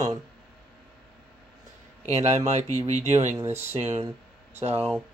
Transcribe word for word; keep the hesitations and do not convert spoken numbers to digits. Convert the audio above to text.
And I might be redoing this soon, so.